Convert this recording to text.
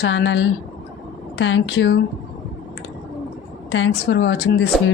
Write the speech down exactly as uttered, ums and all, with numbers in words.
Channel. Thank you. Thanks for watching this video.